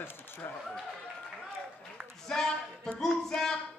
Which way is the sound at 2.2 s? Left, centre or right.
Centre.